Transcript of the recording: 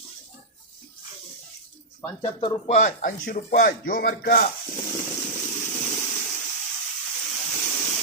75 रुपये, 80 रुपये, जो मार्का.